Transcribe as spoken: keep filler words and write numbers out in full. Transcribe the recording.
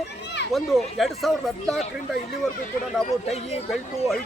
ಒಂದು ಎರಡು ಸಾವಿರದ ಹದಿನಾಲ್ಕರಿಂದ ಇಲ್ಲಿವರೆಗೂ ಕೂಡ ನಾವು tie, belt, I.